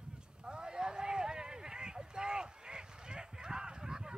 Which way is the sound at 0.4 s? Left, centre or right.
Right.